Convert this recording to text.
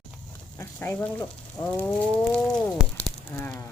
อ่ะใส่เบิ่งลูกโอ้